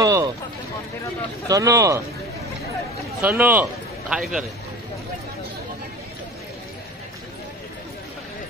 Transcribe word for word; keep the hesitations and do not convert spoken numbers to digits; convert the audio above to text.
Sonu, Sonu, high କରେ।